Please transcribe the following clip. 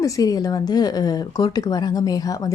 இந்த சீரியலில் வந்து கோர்ட்டுக்கு வராங்க மேகா வந்து.